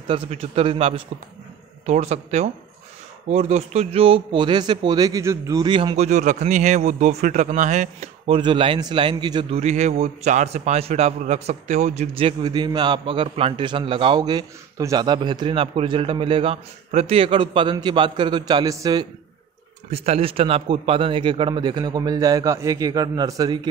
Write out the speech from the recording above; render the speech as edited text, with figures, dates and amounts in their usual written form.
70 से 75 दिन में आप इसको तोड़ सकते हो। और दोस्तों जो पौधे से पौधे की जो दूरी हमको जो रखनी है वो 2 फीट रखना है और जो लाइन से लाइन की जो दूरी है वो 4 से 5 फीट आप रख सकते हो। जिग जैग विधि में आप अगर प्लांटेशन लगाओगे तो ज़्यादा बेहतरीन आपको रिजल्ट मिलेगा। प्रति एकड़ उत्पादन की बात करें तो 40 से 45 टन आपको उत्पादन एक एकड़ में देखने को मिल जाएगा। एक एकड़ नर्सरी के।